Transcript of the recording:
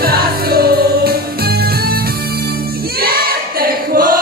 Lasu. Gdzie te